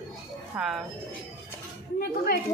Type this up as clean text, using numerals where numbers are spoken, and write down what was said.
हाँ। मेरे को बैठे।